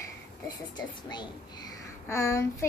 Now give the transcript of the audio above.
This is just my